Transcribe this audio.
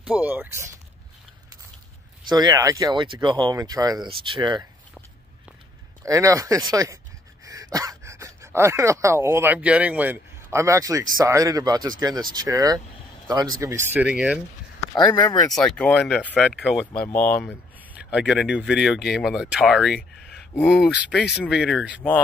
Books. So yeah, I can't wait to go home and try this chair. I know, it's like, I don't know how old I'm getting when I'm actually excited about just getting this chair that I'm just gonna be sitting in. I remember it's like going to Fedco with my mom and I get a new video game on the Atari. Ooh, Space Invaders, Mom.